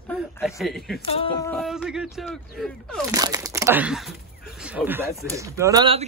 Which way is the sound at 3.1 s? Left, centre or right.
Centre.